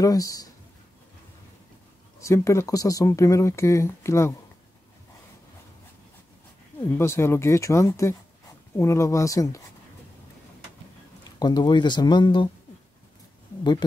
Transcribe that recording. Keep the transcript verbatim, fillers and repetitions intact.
Vez. Siempre las cosas son primera vez que, que las hago. En base a lo que he hecho antes, uno las va haciendo. Cuando voy desarmando, voy